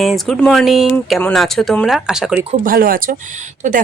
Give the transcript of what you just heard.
Good morning, কেমন আছো তোমরা? আশা করি খুব ভালো আছো। তো।